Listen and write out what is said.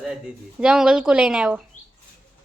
જો હું ગલકું લઈને આવ્યો.